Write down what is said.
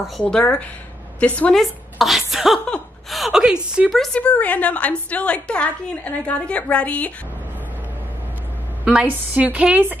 Holder. This one is awesome. Okay, super, super random. I'm still like packing and I gotta get ready. My suitcase